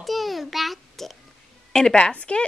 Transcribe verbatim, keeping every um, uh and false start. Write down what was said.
In a basket. In a basket?